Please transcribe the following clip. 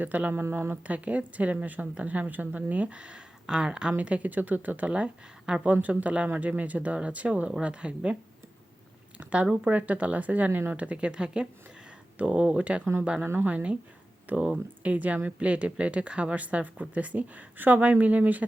তলা আমার ননদ থাকে, ছেলে মেয়ে সন্তান, স্বামী সন্তান নিয়ে। আর আমি থাকি চতুর্থ তলায়, আর পঞ্চম তলায় আমার যে মেঝো দেওয়ার আছে ওরা থাকবে। তার উপর একটা তলা আছে, জানি না ওটাতে কে থাকে, তো ওইটা এখনও বানানো হয়নি। তো এই যে আমি প্লেটে প্লেটে খাবার সার্ভ করতেছি, সবাই মিলেমিশে।